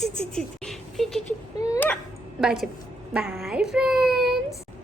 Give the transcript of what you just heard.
Bye చెప్పు. Bye friends.